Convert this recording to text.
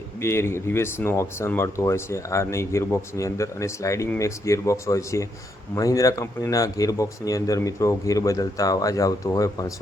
બે રિવર્સનો ઓપ્શન મળતો હોય છે આ નહીં ગિયરબોક્સની અંદર અને sliding max gearbox હોય છે. મહિન્દ્રા કંપનીના ગિયરબોક્સની અંદર મિત્રો, ગિયર બદલતા અવાજ આવતો હોય પણ.